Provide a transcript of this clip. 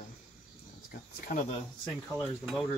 It's kind of the same color as the motor.